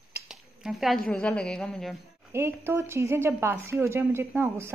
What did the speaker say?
लगता है आज रोज़ा लगेगा मुझे। एक तो चीज़ें जब बासी हो जाए मुझे इतना गुस्सा।